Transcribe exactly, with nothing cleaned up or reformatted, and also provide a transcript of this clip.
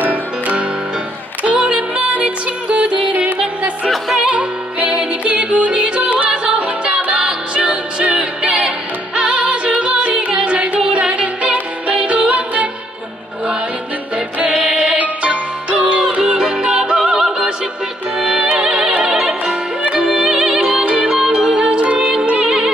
오랜만에 친구들을 만났을 때 괜히 기분이 좋아서 혼자 막 춤출 때 아주 머리가 잘 돌아갈 때 말도 안 돼 공부 안 했는데 백 점 또 누군가 보고 싶을 때 그대가 내 맘 알아줄 때.